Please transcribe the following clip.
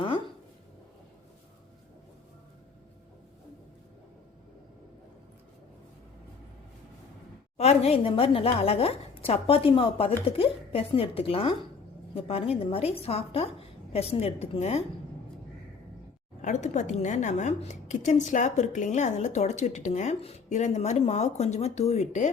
பாருங்கள், இந்த மாதிரி நல்லா அழகாக சப்பாத்தி மாவு பதத்துக்கு பிசைஞ்சு எடுத்துக்கலாம். இங்கே பாருங்கள், இந்த மாதிரி சாஃப்டாக பிசைஞ்சு எடுத்துக்கோங்க. அடுத்து பார்த்திங்கன்னா நம்ம கிச்சன் ஸ்லாப் இருக்கு இல்லைங்களா, அதெல்லாம் தொடச்சி விட்டுட்டுங்க. இதில் இந்த மாதிரி மாவு கொஞ்சமாக தூவிட்டு.